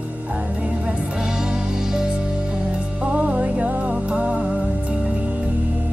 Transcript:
I lay restless as all you're haunting me.